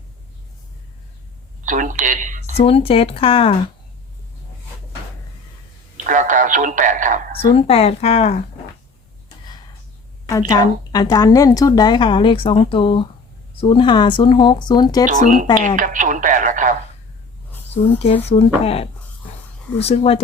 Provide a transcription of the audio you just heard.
07 07ค่ะ แล้วก็08ครับ 08ค่ะ อาจารย์เน้นชุดใดค่ะ เลขสองตัว05 06 07 08 กับ08ละครับ 07 08รู้สึกว่า